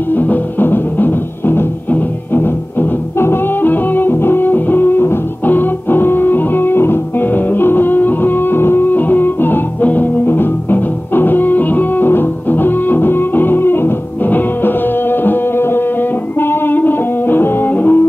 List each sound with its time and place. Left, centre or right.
0.1 s music: left